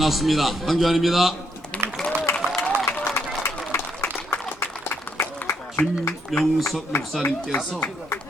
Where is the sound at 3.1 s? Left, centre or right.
Left.